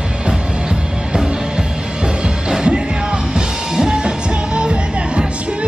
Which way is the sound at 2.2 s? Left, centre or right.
Right.